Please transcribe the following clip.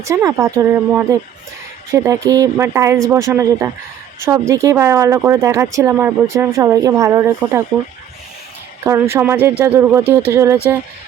আছে না পাথরের মহাদেব, সেটা কি টাইলস বসানো, যেটা সব দিকেই ভালো ভালো করে দেখাচ্ছিলাম আর বলছিলাম সবাইকে ভালো রেখো ঠাকুর, কারণ সমাজের যা দুর্গতি হতে চলেছে।